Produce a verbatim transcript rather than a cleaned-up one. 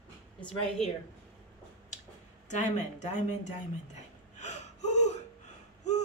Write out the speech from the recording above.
It's right here. Diamond, diamond, diamond, diamond. Ooh, ooh.